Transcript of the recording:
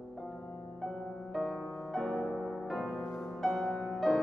(no speech)